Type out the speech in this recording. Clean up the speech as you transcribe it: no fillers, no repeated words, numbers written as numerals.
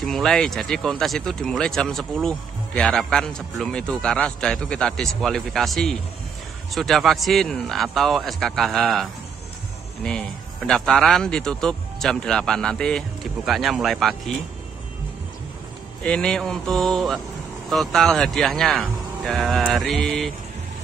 Dimulai, jadi kontes itu dimulai jam 10, diharapkan sebelum itu karena sudah itu kita diskualifikasi. Sudah vaksin atau SKKH. Ini pendaftaran ditutup jam 8, nanti dibukanya mulai pagi. Ini untuk total hadiahnya dari